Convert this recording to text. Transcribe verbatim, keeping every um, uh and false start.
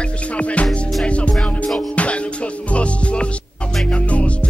Records, compact discs, and tapes, I'm bound to go platinum, cause them hustlers love the shit I make. I know it's